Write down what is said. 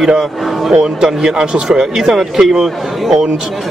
Wieder und dann hier ein Anschluss für euer Ethernet-Cable und